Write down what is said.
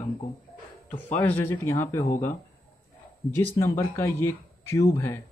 हमको। तो first digit यहाँ पे होगा जिस नंबर का ये क्यूब है।